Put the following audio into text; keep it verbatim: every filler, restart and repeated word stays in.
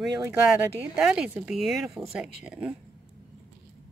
Really glad I did. That is a beautiful section.